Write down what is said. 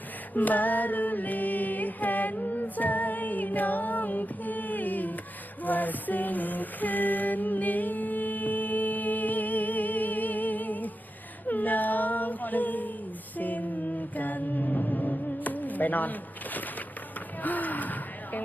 มารุลีเห็นใจน้องพี่ ว่าสิ้นคืนนี้ น้องพี่สิ้นกัน ไปนอน